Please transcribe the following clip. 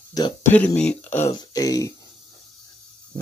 The epitome of a